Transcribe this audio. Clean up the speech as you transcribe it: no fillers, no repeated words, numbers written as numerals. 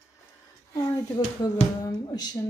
Haydi bakalım. Işın.